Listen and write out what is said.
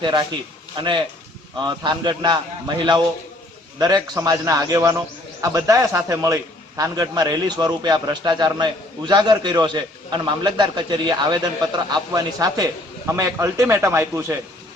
રાખી અને થાનગઢના મહિલાઓ, દરેક સમાજના આગેવાનો, આ બધાએ સાથે મળી થાનગઢમાં રેલી સ્વરૂપે આ ભ્રષ્ટાચારને ઉજાગર કર્યો છે અને મામલતદાર કચેરીએ આવેદનપત્ર આપવાની સાથે અમે એક અલ્ટિમેટમ આપ્યું છે.